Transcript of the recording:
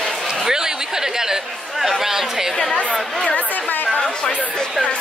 Really, we could have got a round table. Can I say my personal?